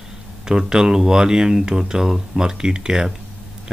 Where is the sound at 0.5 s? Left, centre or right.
Centre.